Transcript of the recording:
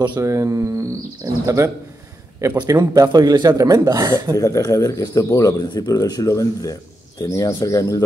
En internet, pues tiene un pedazo de iglesia tremenda. Fíjate, Javier, que este pueblo a principios del siglo XX tenía cerca de